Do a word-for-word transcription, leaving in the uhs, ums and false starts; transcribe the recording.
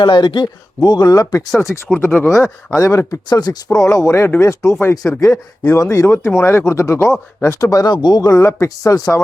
ஏழாயிரக்கு கூகுளில் pixel six கொடுத்துட்ருக்கோங்க. அதே மாதிரி பிக்சல் சிக்ஸ் ப்ரோவில் ஒரே device two five six இருக்குது. இது வந்து இருபத்தி மூணாயிரம் கொடுத்துட்ருக்கோம். நெக்ஸ்ட் பார்த்தீங்கன்னா கூகுளில் பிக்சல் செவன்.